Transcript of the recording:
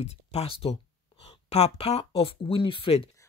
Pastor, Papa of Winifred.